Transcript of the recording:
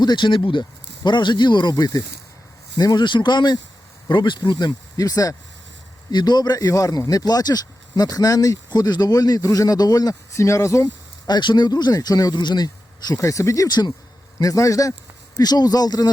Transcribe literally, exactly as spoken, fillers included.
Буде чи не буде? Пора вже діло робити. Не можеш руками, робиш прутнем. І все. І добре, і гарно. Не плачеш, натхненний, ходиш довольний, дружина довольна, сім'я разом. А якщо не одружений, що не одружений? Шукай собі дівчину. Не знаєш де? Пішов у зал.